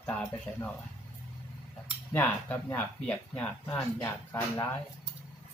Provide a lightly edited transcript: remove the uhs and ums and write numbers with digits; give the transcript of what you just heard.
ตาไปไสนอก ยากกับยากเวียกยากงานยากการหลาย